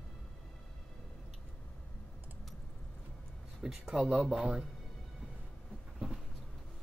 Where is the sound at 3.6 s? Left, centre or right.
Centre.